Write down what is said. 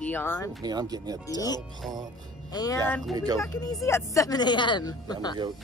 On. Man, I'm getting a Dell pop. And we'll be back in AZ at 7 a.m. Yeah, I'm gonna go.